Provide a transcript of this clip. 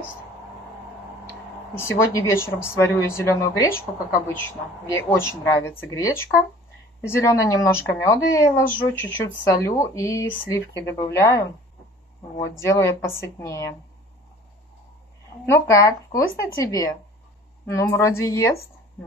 И сегодня вечером сварю ей зеленую гречку, как обычно. Ей очень нравится гречка. Зеленая, немножко меда я ей ложу, чуть-чуть солю и сливки добавляю. Вот, делаю я посытнее. Ну как, вкусно тебе? Ну, вроде ест.